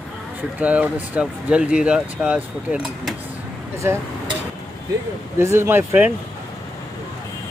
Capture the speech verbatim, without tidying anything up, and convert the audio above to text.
Should try out the stuff. Jaljeera Chaach for ten rupees. Yes, sir. This is my friend.